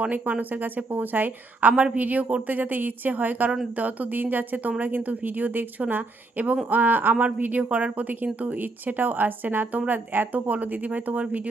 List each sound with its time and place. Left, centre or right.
0.0 s speech: right